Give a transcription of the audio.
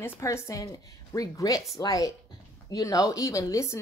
This person regrets, like, you know, even listening.